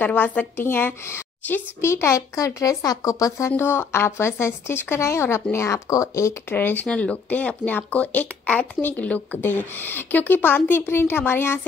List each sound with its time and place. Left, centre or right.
0.0 s a woman's voice: left
3.5 s speech: left
5.9 s speech: left
6.5 s a woman's voice: left
6.9 s speech: centre
7.2 s a woman's voice: left